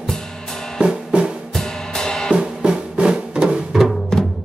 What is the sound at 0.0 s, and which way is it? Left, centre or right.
Music, centre.